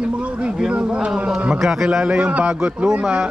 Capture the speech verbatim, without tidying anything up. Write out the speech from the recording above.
Yung mga original na Magkakilala yung bago't luma.